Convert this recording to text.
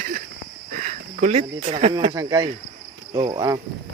Kulit. Nandito na kami mga sangkay. Oh, ano?